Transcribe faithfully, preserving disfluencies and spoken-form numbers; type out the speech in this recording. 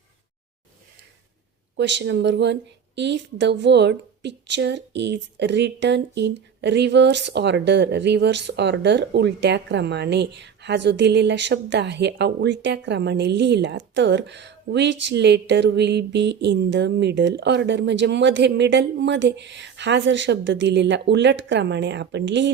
Question number one, if the word picture is written in reverse order, reverse order उलट्या क्रमाने, हा जो दिलेला शब्द आहे हा उलट्या क्रमाने लिहिला तर which letter will be in the middle order? म्हणजे मध्ये, मिडलमध्ये हा जर शब्द दिलेला उलट क्रमाने आपण लिहिला.